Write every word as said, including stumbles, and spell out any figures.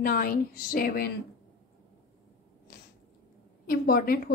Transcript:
nine seven. Important.